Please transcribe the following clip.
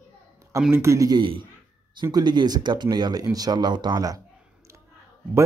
Am nuñ koy liggéeyee, suñ ko liggéeyee si kàttanu Yàlla, incha Allahu taala. Ba.